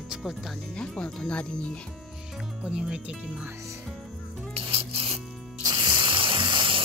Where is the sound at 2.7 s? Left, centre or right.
Centre.